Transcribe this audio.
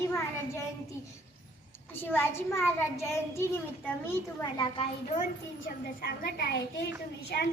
महाराज जयंती. शिवाजी महाराज जयंतीनिमित्त मी तुम्हाला काही दोन तीन शब्द सांगत आहे, ते तुम्ही शांत.